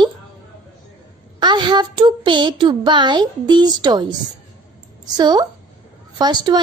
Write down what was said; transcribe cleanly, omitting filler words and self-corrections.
I have to pay to buy these toys. So, first one.